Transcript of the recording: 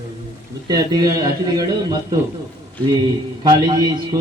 ಮುಖ್ಯ ಅತಿಥಿಗಳು ಮತ್ತು ಈ ಕಾಲೇಜಿ ಸ್ಕೂಲ್.